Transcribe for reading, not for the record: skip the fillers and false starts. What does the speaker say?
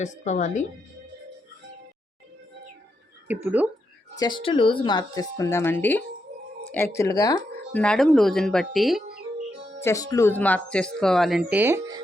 చేసుకోవాలి. ఇప్పుడు chest loose mark చేసుకుందామండి. యాక్చువల్గా నడుం లూజుని బట్టి chest loose mark చేసుకోవాలంటే.